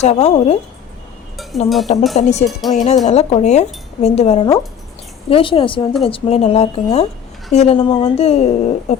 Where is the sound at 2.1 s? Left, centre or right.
Left.